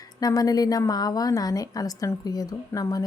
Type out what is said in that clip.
ನಮ್ಮನೇಲಿ ನಮ್ಮ ಮಾವ, ನಾನೇ ಹಲಸಿನ ಹಣ್ಣು ಕುಯ್ಯೋದು. ನಮ್ಮನೆ.